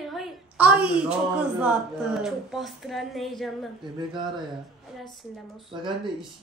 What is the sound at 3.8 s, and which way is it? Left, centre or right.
Speech, centre.